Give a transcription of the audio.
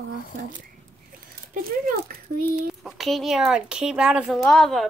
Awesome. But they're not clean. Volcanion came out of the lava.